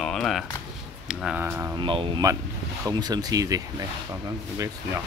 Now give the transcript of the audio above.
Nó là màu mận, không sơn si gì. Đây có các cái vết nhỏ.